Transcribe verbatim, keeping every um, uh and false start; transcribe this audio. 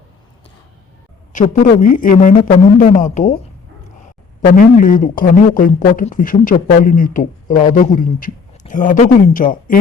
చెప్పు రవి, ఏమైనా పనుందా నాతో? పనేం లేదు, కానీ ఒక ఇంపార్టెంట్ విషయం చెప్పాలి నీతో, రాధ గురించి. రాధ గురించా?